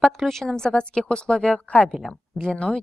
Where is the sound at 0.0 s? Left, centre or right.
Centre.